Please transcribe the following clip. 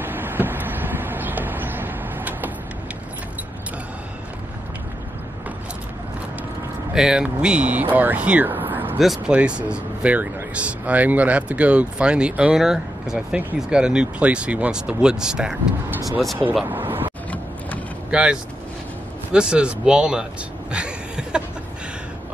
And we are here. This place is very nice. I'm gonna have to go find the owner because I think he's got a new place he wants the wood stacked. So let's hold up. Guys, this is walnut.